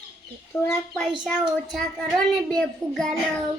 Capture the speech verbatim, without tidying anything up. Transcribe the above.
થોડાક પૈસા ઓછા કરો ને, બે ફુગ્ગા લઉં.